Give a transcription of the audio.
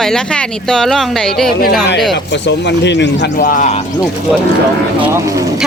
ราคานี่ต่อรองได้เด้อพี่น้องเด้อ ครับผสมวันที่1 ธันวาลูกตัวที่สองในท้อง